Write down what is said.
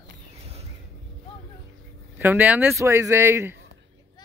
Come down this way, Zaid.